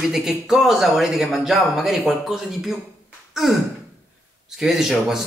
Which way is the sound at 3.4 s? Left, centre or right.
Centre.